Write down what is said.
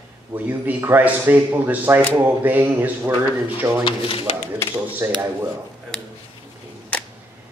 Will you be Christ's faithful disciple, obeying his word and showing his love? If so, say, I will. I will. Okay.